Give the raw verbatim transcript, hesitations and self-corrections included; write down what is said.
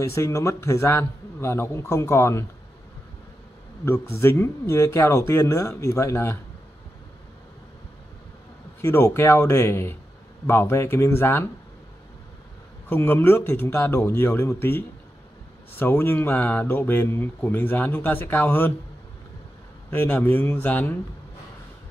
Vệ sinh nó mất thời gian và nó cũng không còn được dính như cái keo đầu tiên nữa. Vì vậy là khi đổ keo để bảo vệ cái miếng dán không ngấm nước thì chúng ta đổ nhiều lên một tí. Xấu nhưng mà độ bền của miếng dán chúng ta sẽ cao hơn. Đây là miếng dán.